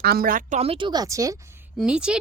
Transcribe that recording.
আমরা টমেটো গাছের নিচের